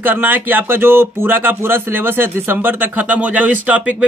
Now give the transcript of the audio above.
करना है कि आपका जो पूरा का पूरा सिलेबस है दिसंबर तक खत्म हो जाए। तो इस टॉपिक पे।